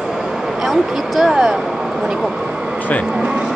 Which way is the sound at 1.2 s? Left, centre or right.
Centre.